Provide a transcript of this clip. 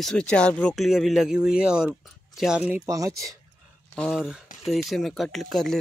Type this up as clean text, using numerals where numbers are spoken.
इसमें 4 ब्रोकली अभी लगी हुई है और 4 नहीं 5। और तो इसे मैं कट कर ले।